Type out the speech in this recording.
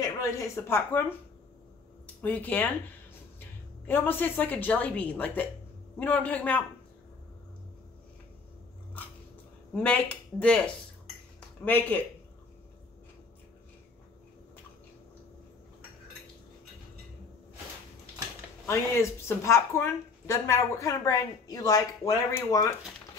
Can't really taste the popcorn. Well, you can. It almost tastes like a jelly bean, like that. You know what I'm talking about? Make this. Make it. All you need is some popcorn. Doesn't matter what kind of brand you like, whatever you want.